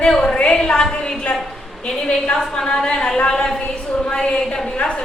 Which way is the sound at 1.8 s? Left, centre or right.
Left.